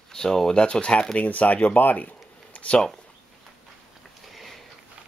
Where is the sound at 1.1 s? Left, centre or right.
Left.